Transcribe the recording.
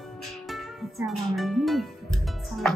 お茶碗に。